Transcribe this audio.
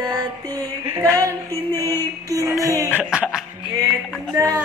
Dati kang kinikilig. Ito na.